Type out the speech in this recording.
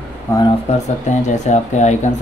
On off कर सकते हैं। जैसे आपके आइकन।